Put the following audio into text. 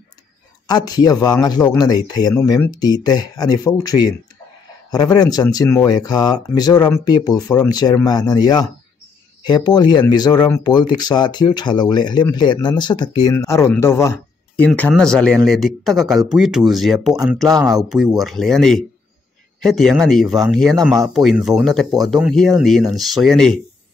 A thih avanga hlawkna nei thei an awm em tih te a ni fo thin. Reverend Chanchinmawia kha Mizoram People Forum Chairman a ni a. He pawl hian Mizoram politics-a thil tha lo leh hlemhletna nasa takin a rawn do va. Inthlanna zalen leh dik taka kalpui tul zia pawh an tlangau pui uar hle a ni. Hetiang a nih vang hian amah pawhin vona te pawh a dawng hial niin an sawi a ni.